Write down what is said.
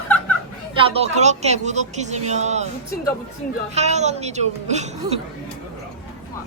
야, 너 그렇게 무독해지면 묻힌 자, 묻힌 자. 하연 언니 좀.